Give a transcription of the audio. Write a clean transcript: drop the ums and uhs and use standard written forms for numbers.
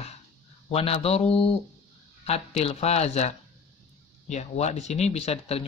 Wa nadharu at-tilfaza. Ya, wa di sini bisa.